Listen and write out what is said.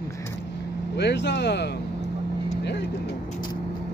Where's Eric?